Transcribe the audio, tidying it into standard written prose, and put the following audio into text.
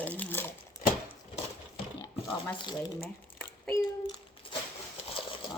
นะคะเนี่ยมันออกมาสวยเห็นไหมปิ้ว